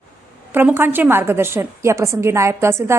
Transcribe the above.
प्रमुखांचे मार्गदर्शन. या प्रसंगी नायब तहसीलदार.